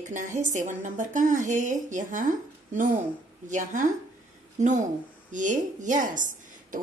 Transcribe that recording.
देखना है 7 नंबर कहाँ है, यहाँ नो, यहाँ नो, ये यस। तो।